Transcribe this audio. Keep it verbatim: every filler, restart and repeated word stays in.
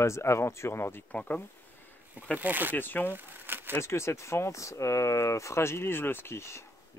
Aventure nordique point com. Donc réponse aux questions, est-ce que cette fente euh, fragilise le ski?